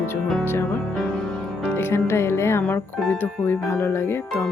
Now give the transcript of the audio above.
পুজো হচ্ছে আবার। এখানটা এলে আমার খুবই তো খুবই ভালো লাগে। তো।